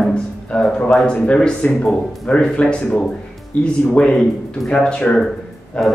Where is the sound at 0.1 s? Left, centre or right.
Centre.